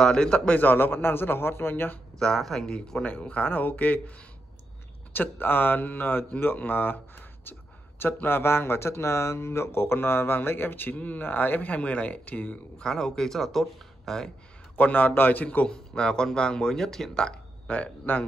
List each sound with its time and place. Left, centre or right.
0.0 s speech: centre
0.6 s speech: left
2.1 s speech: centre
3.0 s speech: left
5.1 s speech: left
12.8 s speech: centre
14.8 s speech: left
15.4 s speech: left